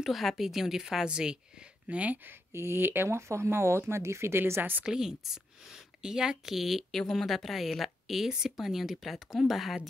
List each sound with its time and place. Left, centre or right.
0.0 s a woman's voice: centre; by 2.1 s right
2.5 s speech: right
3.2 s speech: right
4.8 s a woman's voice: centre